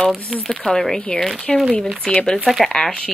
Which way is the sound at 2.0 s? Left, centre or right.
Left.